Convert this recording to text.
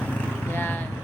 Yan.